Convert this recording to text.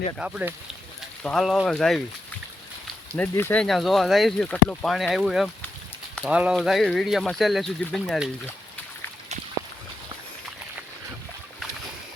એક આપણે. તો હાલો હવે જાવી, નદી છે ત્યાં જોવા જઈએ છીએ કેટલું પાણી આવ્યું એમ. તો હાલો હવે જાવી, વિડીયોમાં છેલ્લે સુધી બન્યા રહીજો.